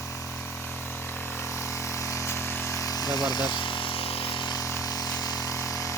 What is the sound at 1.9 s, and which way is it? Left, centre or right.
Vehicle, left.